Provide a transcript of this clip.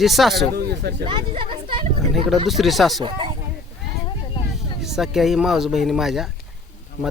ही सासू आणि इकडं दुसरी सासू, सख्या ही मावस बहिणी माझ्या.